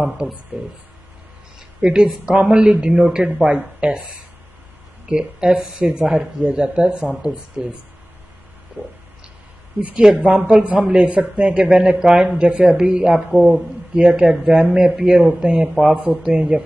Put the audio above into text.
Sample space. It is commonly denoted by S, के S से जाहिर किया जाता है सैंपल स्पेस को। इसकी एग्जांपल्स हम ले सकते हैं कि when a kind, जैसे अभी आपको किया कि एग्जाम में अपीयर होते हैं, पास होते हैं या।